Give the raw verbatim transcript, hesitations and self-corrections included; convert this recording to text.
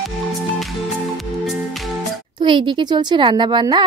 তো এইদিকে চলছে রান্না বান্না।